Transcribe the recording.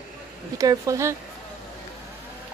Be careful, ha?